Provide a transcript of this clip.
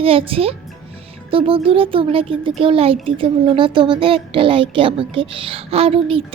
গেছে। তো বন্ধুরা, তোমরা কিন্তু কেউ লাইক দিতে ভুলো না, তোমাদের একটা লাইকে আমাকে আরও নিত্য।